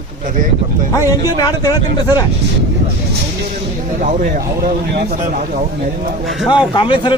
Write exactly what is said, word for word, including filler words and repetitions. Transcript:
ಸರಿಯಾಗಿ ಬರ್ತಾ ಹಾಂ, N G O ಬ್ಯಾಡ ಅಂತ ಹೇಳ್ತೀನಿ ರೀ ಸರ್. ಅವ್ರು ಅವ್ರ ಅವ್ರ ಮೇಲೆ. ಹಾಂ, ಕಾಂಬ್ಳೆ ಸರ್.